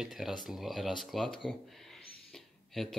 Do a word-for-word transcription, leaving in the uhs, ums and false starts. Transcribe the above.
Раскладку. Это.